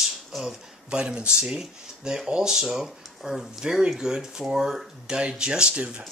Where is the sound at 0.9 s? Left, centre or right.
Centre.